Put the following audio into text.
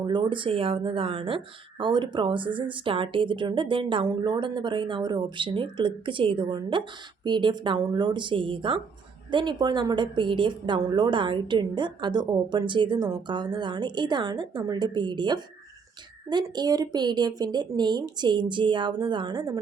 Download ചെയ്യാവുന്നതാണ്. ആ ഒരു പ്രോസസ്സിങ് സ്റ്റാർട്ട് ചെയ്തിട്ടുണ്ട്. Then download എന്ന് പറയുന്ന ആ ഒരു ഓപ്ഷനിൽ ക്ലിക്ക് ചെയ്തുകൊണ്ട് PDF download ചെയ്യുക. Then ഇപ്പോൾ നമ്മുടെ PDF download ആയിട്ടുണ്ട്. അത് ഓപ്പൺ ചെയ്ത് നോക്കാവുന്നതാണ്. ഇതാണ് നമ്മളുടെ PDF. Then ഈ ഒരു PDFന്റെ നെയിം ചേഞ്ച് ചെയ്യാവുന്നതാണ്. നമ്മൾ.